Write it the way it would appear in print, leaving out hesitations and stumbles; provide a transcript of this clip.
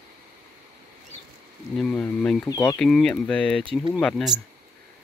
Nhưng mà mình không có kinh nghiệm về chín hũ mật này.